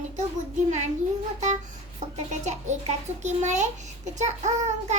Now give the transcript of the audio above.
तो बुद्धिमानही होता. फक्त त्याच्या एका चुकीमुळे त्याच्या अहंकार.